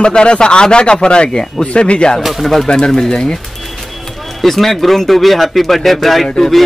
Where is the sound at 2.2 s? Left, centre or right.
Centre.